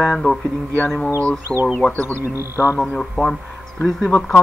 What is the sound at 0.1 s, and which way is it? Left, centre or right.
Mantra, centre.